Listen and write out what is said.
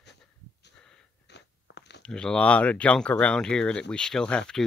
There's a lot of junk around here that we still have to